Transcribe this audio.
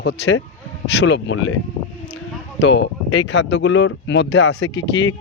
হচ্ছে সুলভ মূল্যে। তো এই খাদ্যগুলোর মধ্যে আছে কি কি,